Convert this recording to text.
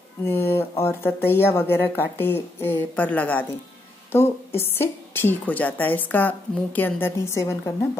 और ततैया वगैरह कांटे पर लगा दें तो इससे ठीक हो जाता है। इसका मुंह के अंदर नहीं सेवन करना।